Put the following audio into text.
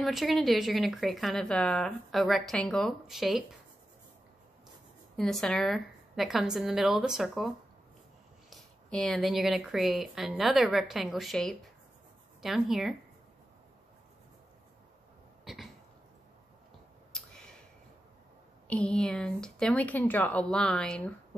What you're going to do is you're going to create kind of a rectangle shape in the center that comes in the middle of the circle. And then you're going to create another rectangle shape down here. And then we can draw a line.